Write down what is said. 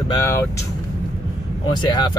About, I want to say a half